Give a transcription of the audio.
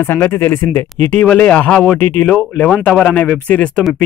సంగతి తెలిసిందే. ఇటీవలే ఆహా ఓటీటీలో 11th hour అనే వెబ్ సిరీస్ తో.